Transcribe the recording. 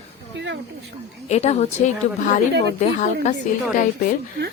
এটা হচ্ছে একটু ভারীর মধ্যে হালকা সিল্ক টাইপের।